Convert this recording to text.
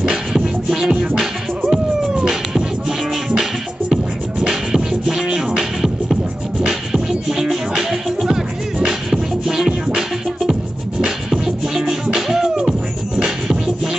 (no speech)